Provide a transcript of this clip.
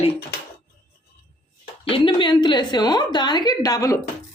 ఎన్ని మెంతులు వేసామో దానికి డబలు.